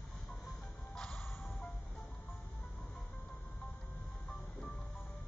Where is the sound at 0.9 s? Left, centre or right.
Centre.